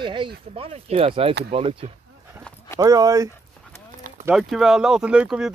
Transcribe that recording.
Hij is een balletje. Ja, zij is een balletje. Hoi hoi. Dankjewel, altijd leuk om je